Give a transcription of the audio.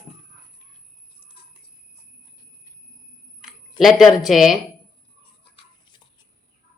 Letter J.